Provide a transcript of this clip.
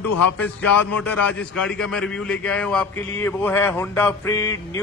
To Hafiz Sajjad motor. आज इस गाड़ी का मैं रिव्यू लेके आया हूँ आपके लिए, वो है Honda Freed new.